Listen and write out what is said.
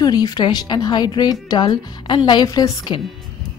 To refresh and hydrate dull and lifeless skin.